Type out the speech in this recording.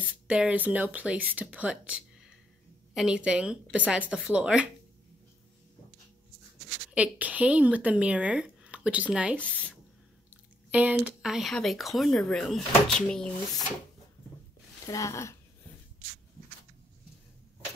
There is no place to put anything besides the floor. It came with a mirror, which is nice. And I have a corner room, which means, ta-da.